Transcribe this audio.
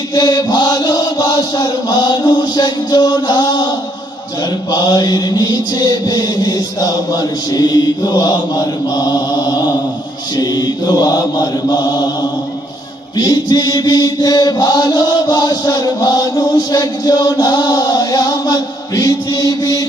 ভালোবাসার মানুষ একজনা, যার পায়ের নিচে বেহেশত আমার, সেই তো আমার মা, সেই তো আমার মা। পৃথিবীতে ভালোবাসার মানুষ একজনা আমার, পৃথিবী।